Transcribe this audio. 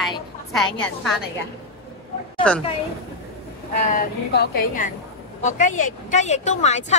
係請人翻嚟嘅。雞5個幾銀，我雞翼都賣七。